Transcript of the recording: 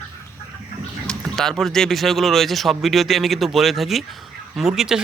তারপর যে বিষয়গুলো রয়েছে সব ভিডিওতে আমি কিন্তু বলে থাকি, মুরগি চাষের।